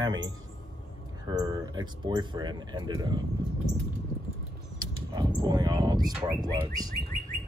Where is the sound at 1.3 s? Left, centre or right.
Centre.